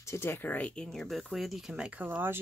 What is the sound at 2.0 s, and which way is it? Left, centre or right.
Speech, right.